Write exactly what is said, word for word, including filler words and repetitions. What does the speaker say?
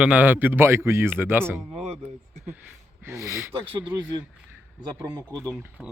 На підбайку їздить, да, син? Молодець. Молодець. Так що, друзі, за промокодом.